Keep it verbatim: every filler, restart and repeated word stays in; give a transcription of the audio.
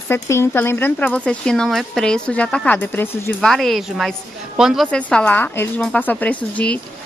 setenta. Lembrando pra vocês que não é preço de atacado, é preço de varejo, mas quando vocês falar, eles vão passar o preço de